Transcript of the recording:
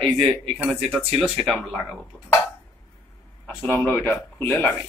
এই যে এখানে যেটা ছিল সেটা আমরা লাগাবো প্রথমে। আসলে আমরা ওইটা খুলে লাগাই।